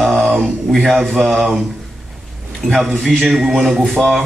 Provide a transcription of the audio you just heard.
We have the vision, we want to go far.